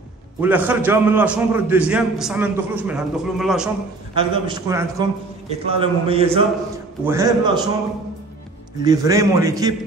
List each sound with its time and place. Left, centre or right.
0.4 s a man's voice: centre
4.1 s a man's voice: centre
8.8 s a man's voice: centre